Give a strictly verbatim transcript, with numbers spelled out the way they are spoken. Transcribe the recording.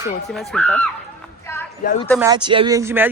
शेवटची मॅच खेळता यावेळी तर मॅच, यावेळी यांची मॅच.